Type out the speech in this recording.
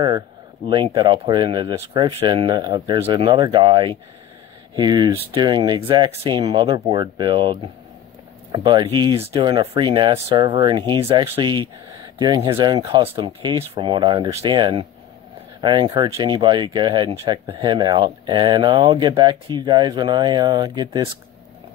Link that I'll put in the description. There's another guy who's doing the exact same motherboard build, but he's doing a FreeNAS server, and he's actually doing his own custom case from what I understand. I encourage anybody to go ahead and check him out, and I'll get back to you guys when I get this